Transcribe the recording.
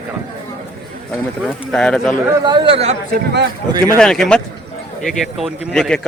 बघा मित्रांनो, टायर चालू आहे. किंमत आहे ना, किंमत? 1.51 किंमत. एक.